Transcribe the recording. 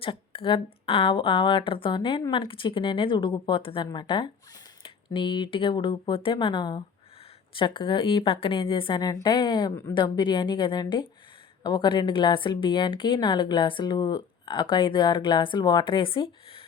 చక్కగా ఆ వాటర్తోనే మనకి చికెన్ అనేది ఉడికిపోతుంది అనమాట. నీట్గా ఉడికిపోతే మనం చక్కగా ఈ పక్కన ఏం చేశానంటే దమ్ బిర్యానీ కదండి, ఒక 2 గ్లాసులు బియ్యానికి 4 గ్లాసులు, ఒక 5-6 గ్లాసులు వాటర్ వేసి.